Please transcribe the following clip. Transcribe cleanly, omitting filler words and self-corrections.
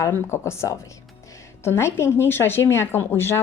Palm kokosowych. To najpiękniejsza ziemia, jaką ujrzałem.